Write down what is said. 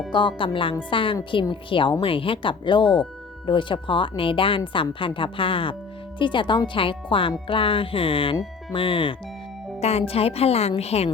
ก็กำลังสร้างพิมพ์เขียวใหม่ให้กับโลก โดยเฉพาะในด้านสัมพันธภาพ ที่จะต้องใช้ความกล้าหาญมาก การใช้พลังแห่ง